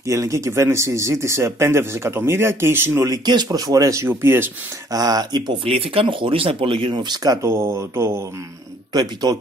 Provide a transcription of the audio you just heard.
Η ελληνική κυβέρνηση ζήτησε 5 δισεκατομμύρια και οι συνολικές προσφορές οι οποίες υποβλήθηκαν, χωρίς να υπολογίζουμε φυσικά το επιτόκιο.